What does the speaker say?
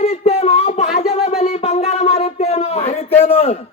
ಮಾರಿತ್ತೇನೋ, ಬಾಜದ ಬಲಿ ಬಂಗಾರ ಮಾರುತ್ತೇನೋ? ಮಾರಿತೇನು.